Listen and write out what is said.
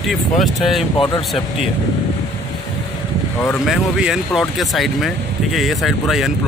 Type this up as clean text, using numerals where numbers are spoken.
First है, important safety है। और मैं हूँ अभी एन प्लॉट के साइड में, ठीक है। ये साइड पूरा एन प्लॉट।